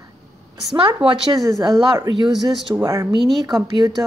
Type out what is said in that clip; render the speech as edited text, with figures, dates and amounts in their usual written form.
Smartwatches is allow users to wear a mini computer.